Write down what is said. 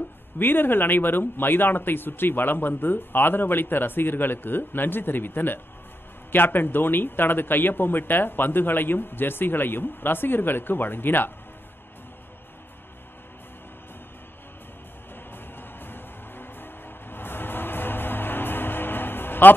வீரர்கள் அனைவரும் மைதானத்தை சுற்றி வலம் வந்து ஆதரவளித்த ரசிகர்களுக்கு நன்றி தெரிவித்தனர். கேப்டன் தோனி தனது கையொப்பமிட்ட பந்துகளையும் ஜெர்சிகளையும் ரசிகர்களுக்கு வழங்கினார்.